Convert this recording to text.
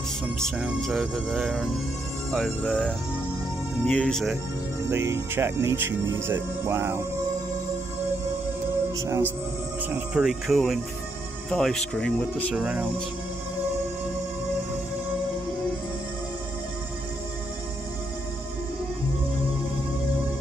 Some sounds over there and over there. The music, the Jack Nitzsche music, wow. Sounds pretty cool in 5 screen with the surrounds.